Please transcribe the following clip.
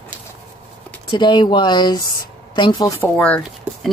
Today was thankful for an